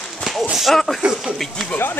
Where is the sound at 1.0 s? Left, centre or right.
Centre.